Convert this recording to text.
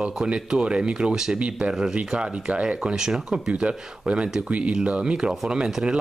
Connettore micro USB per ricarica e connessione al computer, ovviamente qui il microfono, mentre nella